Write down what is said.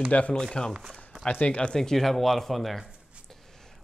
Definitely come. I think you'd have a lot of fun there.